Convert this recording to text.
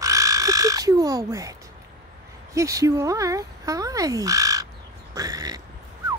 Look at you all wet. Yes, you are. Hi.